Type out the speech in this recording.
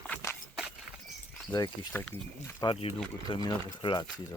Do jakichś takich bardziej długoterminowych relacji.